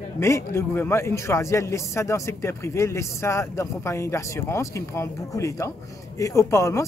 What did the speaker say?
Me le gouvernman inn swazir les sa dan sekter prive, les sa dan konpagni dasirans ki pran boukou letan. E o parlman,